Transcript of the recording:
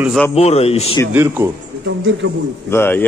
Забора ищи дырку. И там дырка будет. Да, и